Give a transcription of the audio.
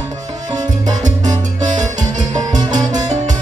(no speech)